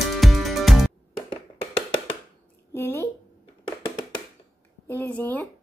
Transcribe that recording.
Lili? Lilizinha.